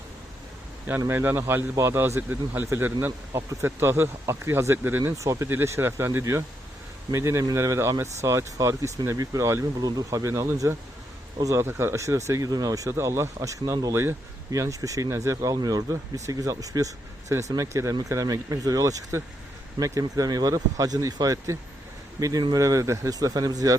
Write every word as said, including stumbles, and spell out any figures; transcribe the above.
Yani Mevlana Halid Bağdadi Hazretleri'nin halifelerinden Abdülfettah-ı Akri Hazretleri'nin sohbetiyle şereflendi diyor. Medine Münevvere'de Ahmet Said Faruk isminde büyük bir alimin bulunduğu haberini alınca o zata karşı aşırı sevgi duymaya başladı. Allah aşkından dolayı dünyanın hiçbir şeyinden zevk almıyordu. bin sekiz yüz altmış bir senesinde Mekke'den Mükerreme'ye gitmek üzere yola çıktı. Mekke Mükerreme'ye varıp hacını ifa etti. Medine Münevvere'de Resul Efendimiz'i ziyaret